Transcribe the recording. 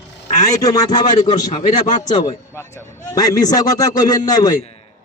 আইটো মাথা বাড়ি কর সাপ, এটা বাচ্চা ভাই। বাচ্চা। ভাই মিছা কথা কইবেন না ভাই।